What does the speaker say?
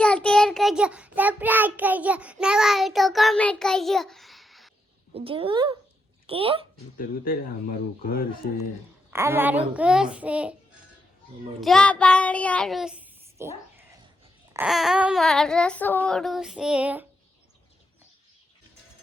Share કરજો, subscribe કરજો, નવા હોય તો કોમેન્ટ કરજો. જો કે ઉતર ઉતર, આ અમારું ઘર છે. આ મારું ઘર છે. અમારું જો આ પાણીયાળું છે, આ મારું રસોડું છે.